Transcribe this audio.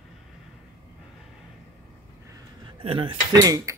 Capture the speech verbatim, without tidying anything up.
And I think